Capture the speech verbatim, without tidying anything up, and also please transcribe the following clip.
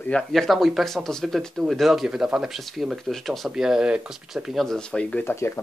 Jak, jak na mój pech są to zwykle tytuły drogie, wydawane przez firmy, które życzą sobie kosmiczne pieniądze za swoje gry, takie jak na